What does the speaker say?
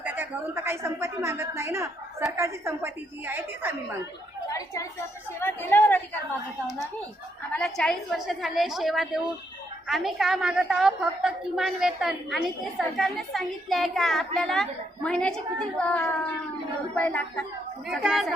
त्याच्या घरून तर काही संपत्ती मागत नाही ना, सरकारची संपत्ती जी आहे तेच आम्ही मागतो. 40-40 वर्ष सेवा दिल्यावर अधिकार मागत आहो ना आम्ही. आम्हाला 40 वर्ष झाले सेवा देऊन. आम्ही का मागत आहोत? फक्त किमान वेतन. आणि ते सरकारनेच सांगितले आहे का आपल्याला महिन्याचे किती रुपये लागतात जगण्यासाठी.